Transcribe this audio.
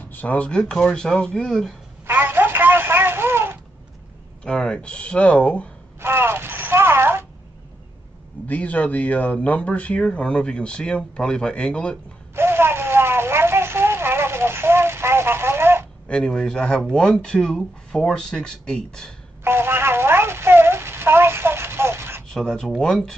Sounds good, Corey. Sounds good. Sounds good, Corey. Sounds good. All right, so these are the numbers here. I don't know if you can see them. Probably if I angle it. These are the numbers here. I don't know if you can see them. Probably if I angle it. Anyways, I have 1, 2, 4, 6, 8. I have 1, 2, 4, 6, 8. So that's 1,